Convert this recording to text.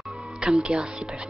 Kam kjo si për.